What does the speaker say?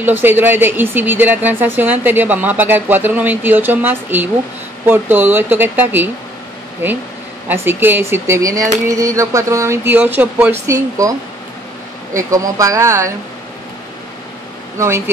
Los $6 de ECB de la transacción anterior, vamos a pagar $4.98 más IVU por todo esto que está aquí. ¿Okay? Así que si usted viene a dividir los $4.98 por 5, es como pagar.